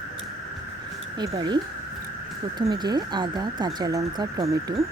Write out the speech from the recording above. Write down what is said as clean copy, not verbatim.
এবারে প্রথমে যে আদা, কাঁচা লঙ্কা, টমেটো।